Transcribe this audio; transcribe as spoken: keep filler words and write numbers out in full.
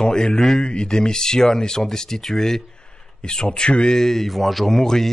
Sont élus, ils démissionnent, ils sont destitués, ils sont tués, ils vont un jour mourir.